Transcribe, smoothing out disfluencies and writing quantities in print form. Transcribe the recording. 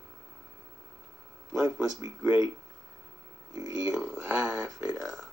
Life must be great if you can laugh it up.